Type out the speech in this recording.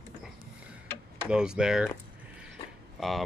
Those there.